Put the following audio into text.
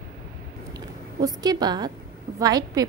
उसके बाद white paper.